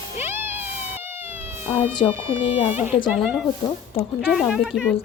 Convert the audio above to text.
আর যখন এই আগুনটা জ্বালানো হতো তখন যেন আমরা কি বলতাম?